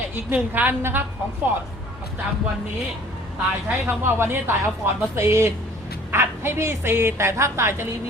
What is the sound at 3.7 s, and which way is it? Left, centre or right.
A woman's voice, right.